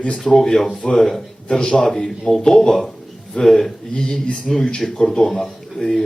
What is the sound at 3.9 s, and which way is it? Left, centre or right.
Speech, centre.